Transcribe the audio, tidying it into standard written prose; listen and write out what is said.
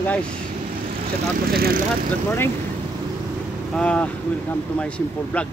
Guys, shout out po sa inyo lahat. Good morning. Welcome to my simple vlog.